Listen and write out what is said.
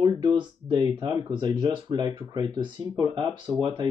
All those data because I just would like to create a simple app. So what I